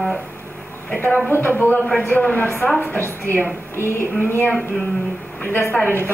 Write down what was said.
Эта работа была проделана в соавторстве, и мне предоставили.